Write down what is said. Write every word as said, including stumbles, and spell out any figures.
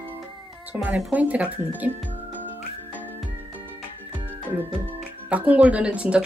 저만의 포인트 같은 느낌? 그리고 라쿤골드는 진짜.